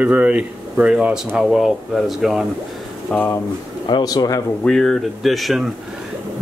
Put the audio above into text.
Very, very awesome how well that has gone. I also have a weird addition.